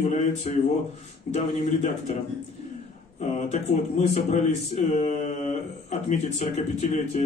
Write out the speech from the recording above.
Является его давним редактором. Так вот, мы собрались отметить 45-летие.